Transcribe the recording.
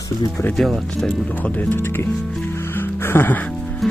Собі приділати та й буду ходити такий.